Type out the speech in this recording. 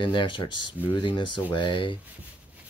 In there, start smoothing this away.